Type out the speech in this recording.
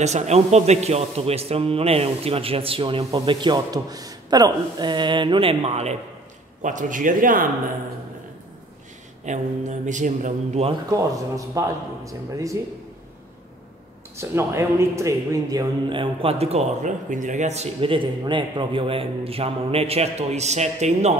È un po' vecchiotto questo, non è l'ultima generazione, è un po' vecchiotto, però non è male. 4 GB di RAM, mi sembra un dual core, se non sbaglio, mi sembra di sì. No, è un i3, quindi è un quad core, quindi ragazzi, vedete, non è proprio, diciamo, non è certo i7 e i9.